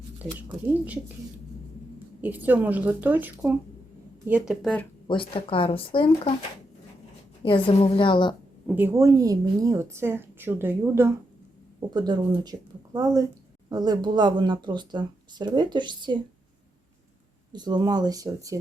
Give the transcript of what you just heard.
Теж корінчики. І в цьому ж лоточку є тепер ось така рослинка. Я замовляла бігонії, мені оце чудо-юдо у подаруночок поклали. Але була вона просто в серветочці, зламалися оці.